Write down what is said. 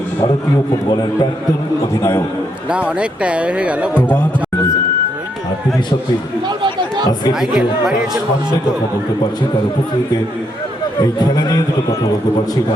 ভারতীয় ফুটবলের প্রাক্তন অধিনায়ক না, অনেকটা হয়ে গেল। প্রভাত। আর তিনি সত্যি আজকে কিন্তু তার সামনে কথা বলতে পারছি, তার উপস্থিতিতে এই খেলা নিয়ে দুটো কথা বলতে পারছি।